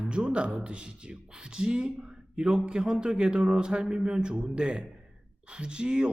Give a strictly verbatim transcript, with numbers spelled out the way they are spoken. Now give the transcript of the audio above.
좋은 단어 뜻이지. 굳이 이렇게 hunter-gatherer 삶이면 좋은데 굳이.